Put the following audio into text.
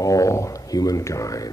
All humankind.